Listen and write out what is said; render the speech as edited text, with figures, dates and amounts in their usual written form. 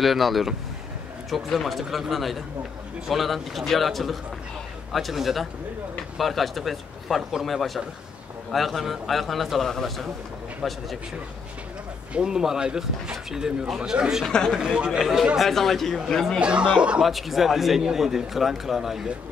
Alıyorum. Çok güzel maçtı, kıran kıranaydı. Sonradan ikinci yarı açıldık. Açılınca da farkı açtık ve farkı korumaya başladık. Ayaklarına sağlık arkadaşlarım. Başka diyecek bir şey yok. 10 numaraydık. Hiçbir şey demiyorum başka bir şey. Her zamanki gibi. Maç güzeldi, zevkliydi. Kıran kıranaydı.